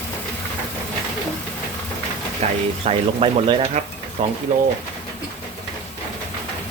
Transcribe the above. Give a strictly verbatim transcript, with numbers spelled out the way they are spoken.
ไก่ใส่ลงไปหมดเลยนะครับสองกิโล